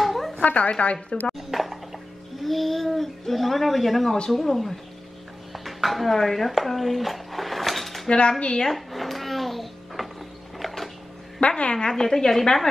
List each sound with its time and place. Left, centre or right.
0.0 s a sound: centre
0.4 s a woman's voice: left
1.5 s speech: centre
6.6 s dishes: centre
8.1 s speech: left
8.6 s music: centre
10.6 s a sound: centre
11.3 s a woman's voice: left
11.7 s a woman's voice: centre